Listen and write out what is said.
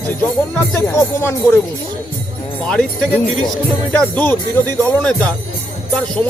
জগন্নাথ দেবকে অপমান করে বসছে। বাড়ির থেকে 30 কিলোমিটার দূর বিরোধী দলনেতা, তার সময়।